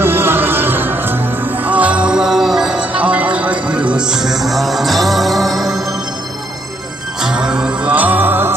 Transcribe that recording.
Ağla, ağla bir sen ağla. Ağla.